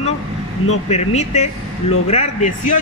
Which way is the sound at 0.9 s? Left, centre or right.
Centre.